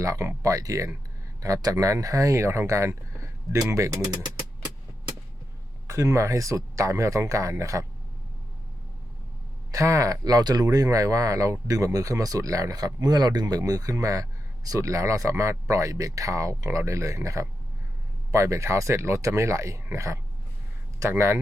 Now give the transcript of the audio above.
ละผมปล่อยที่ N นะครับ จากนั้นให้เราทำการ ดึงเบรกมือ ขึ้นมาให้สุดตามที่เราต้องการนะครับ ถ้าเราจะรู้ได้อย่างไรว่าเราดึงเบรกมือขึ้นมาสุดแล้วนะครับ เมื่อเราดึงเบรกมือขึ้นมาสุดแล้วเราสามารถปล่อยเบรกเท้าของเราได้เลยนะครับ ปล่อยเบรกเท้าเสร็จรถจะไม่ไหลนะครับ จากนั้น